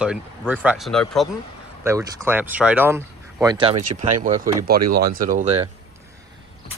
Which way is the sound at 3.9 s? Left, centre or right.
Right.